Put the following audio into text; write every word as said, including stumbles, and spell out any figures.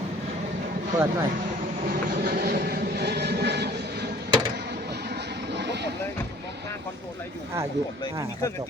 เปิดหน่อย ครบหมดเลยมองข้างคอนโทรลอะไรอยู่ อ่าอยู่ หมดเลย อ่า ไม่มีเครื่อง กระจก